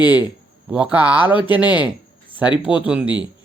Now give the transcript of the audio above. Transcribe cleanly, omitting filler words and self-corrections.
ఒక ఆలోచనే సరిపోతుంది.